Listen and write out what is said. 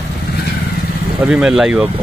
अभी मैं लाइव अब।